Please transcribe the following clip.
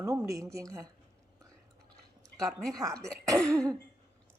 นุ่มดีจริงๆค่ะ กัดไม่ขาดเลย